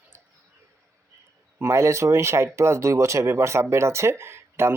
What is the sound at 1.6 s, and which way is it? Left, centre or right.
Speech, right.